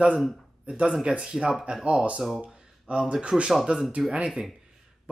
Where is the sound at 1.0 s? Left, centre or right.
Right.